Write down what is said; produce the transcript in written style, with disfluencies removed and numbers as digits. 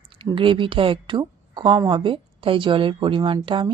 গ্রেভিটা একটু কম হবে, তাই জলের পরিমাণটা আমি।